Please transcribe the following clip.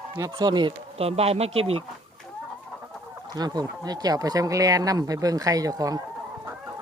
ครับส่วนนี้ตอนบ่ายมาเก็บอีก นะผมให้แก้วไปใช้มันแลนน้ำไปเบิ่งไข่เจ้าของ